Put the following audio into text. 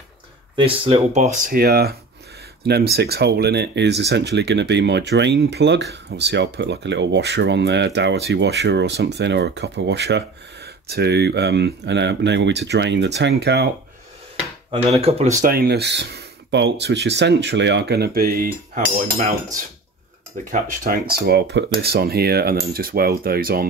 This little boss here, an M6 hole in it, is essentially going to be my drain plug. Obviously I'll put like a little washer on there, Dougherty washer or something, or a copper washer to enable me to drain the tank out. And then a couple of stainless bolts, which essentially are going to be how I mount the catch tank. So I'll put this on here and then just weld those on.